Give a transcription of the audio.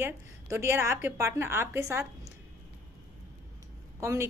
तो डियर आपके पार्टनर आपके साथ।